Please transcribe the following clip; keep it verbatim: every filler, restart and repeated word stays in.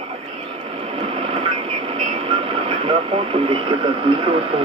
Rapport berichtet, dass Nico.